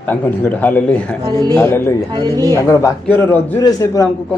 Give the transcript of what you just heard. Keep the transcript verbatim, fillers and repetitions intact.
ତାଙ୍କ ନିକଟ। Hallelujah. Hallelujah. Hallelujah. Hallelujah. ତାଙ୍କର ବାକ୍ୟର ରଜ୍ଜୁରେ ସେ ପୁରା ଆମକୁ।